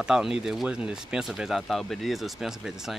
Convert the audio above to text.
I thought neither. It wasn't as expensive as I thought, but it is expensive at the same.